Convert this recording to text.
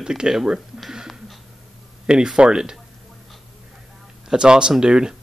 The camera. And he farted. That's awesome, dude.